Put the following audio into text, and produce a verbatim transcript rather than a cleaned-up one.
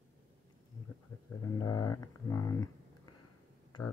A bit quicker than that. Come on.